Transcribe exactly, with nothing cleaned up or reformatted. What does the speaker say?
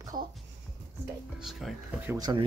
Call. Skype. Skype. Okay, what's on your